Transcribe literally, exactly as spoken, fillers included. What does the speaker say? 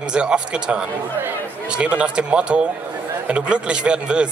Sehr oft getan. Ich lebe nach dem Motto, wenn du glücklich werden willst,